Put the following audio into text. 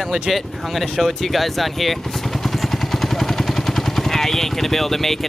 Legit. I'm gonna show it to you guys on here. You ain't gonna be able to make it.